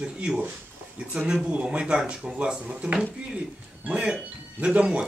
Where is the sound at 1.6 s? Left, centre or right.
Right.